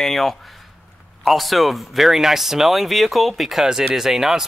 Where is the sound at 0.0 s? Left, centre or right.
Centre.